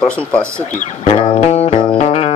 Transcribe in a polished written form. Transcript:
Próximo passo é isso aqui.